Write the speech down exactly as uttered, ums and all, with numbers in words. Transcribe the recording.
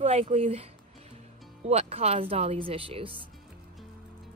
Likely what caused all these issues.